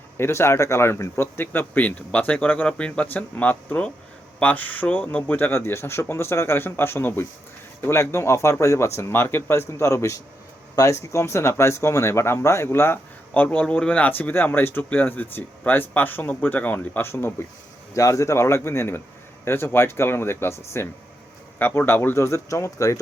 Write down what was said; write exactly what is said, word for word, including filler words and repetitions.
এটা হচ্ছে আরেকটা কালার প্রিন্ট। প্রত্যেকটা প্রিন্ট বাছাই করা করা প্রিন্ট পাচ্ছেন মাত্র পাঁচশো নব্বই টাকা দিয়ে। সাতশো পঞ্চাশ টাকার কালেকশন পাঁচশো নব্বই। এগুলো একদম অফার প্রাইসে পাচ্ছেন। মার্কেট প্রাইস কিন্তু আরও বেশি। প্রাইস কি কমছে না? প্রাইস কমে নাই, বাট আমরা এগুলা অল্প অল্প পরিমাণে আছে বিধায় আমরা স্টক ক্লিয়ারেন্স দিচ্ছি। প্রাইস পাঁচশো নব্বই টাকা অনলি, পাঁচশো নব্বই। যার যেটা ভালো লাগবে নিয়ে নেবেন। এটা হচ্ছে হোয়াইট কালারের মধ্যে একটা আছে, সেম কাপড়, ডাবল জর্জের, চমৎকার। এটা।